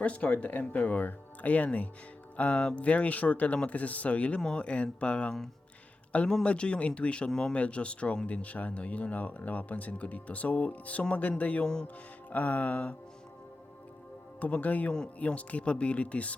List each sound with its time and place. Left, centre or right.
0.0 s speech: left
7.5 s speech: left
11.6 s speech: centre
12.3 s speech: left
14.3 s speech: left